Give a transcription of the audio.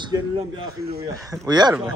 Gelilen bir akıllı uyar. Uyar mı?